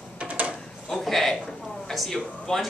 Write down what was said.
Okay, I see a bunch.